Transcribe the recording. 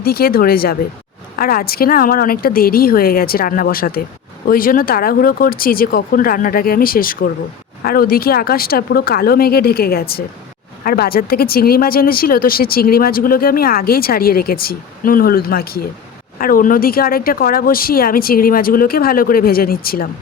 দিকে ধরে যাবে। আর আজকে না আমার অনেকটা দেরি হয়ে গেছে রান্না বসাতে, ওই জন্য তাড়াহুড়ো করছি যে কখন রান্নাটাকে আমি শেষ করব। আর ওদিকে আকাশটা পুরো কালো মেঘে ঢেকে গেছে। আর বাজার থেকে চিংড়ি মাছ এনেছিল, তো সে চিংড়ি মাছগুলোকে আমি আগেই ছাড়িয়ে রেখেছি নুন হলুদ মাখিয়ে। আর অন্যদিকে আরেকটা কড়া বসিয়ে আমি চিংড়ি মাছগুলোকে ভালো করে ভেজে নিচ্ছিলাম।